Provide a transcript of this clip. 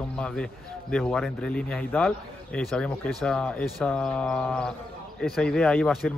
Más de jugar entre líneas y tal. Sabíamos que esa idea iba a ser.